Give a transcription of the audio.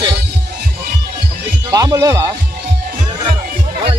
బాంబులు లేవా?